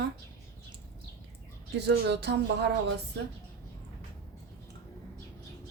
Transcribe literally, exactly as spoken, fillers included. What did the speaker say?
Güzel oluyor. Tam bahar havası.